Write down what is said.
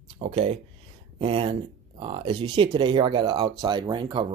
Okay, and as you see it today here, I got an outside Raincover